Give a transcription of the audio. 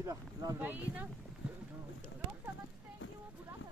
वही ना, लोग समझते हैं कि वो बुरा।